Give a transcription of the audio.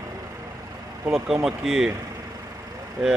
Colocamos aqui.